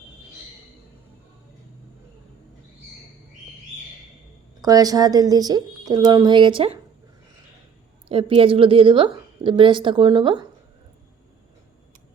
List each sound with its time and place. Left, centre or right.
4.6 s a woman's voice: centre
8.0 s a woman's voice: right